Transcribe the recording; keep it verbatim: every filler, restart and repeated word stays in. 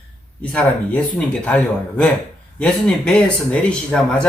이 사람이 예수님께 달려와요. 왜? 예수님 배에서 내리시자마자.